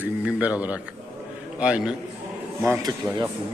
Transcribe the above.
Minber olarak aynı mantıkla yapılmış.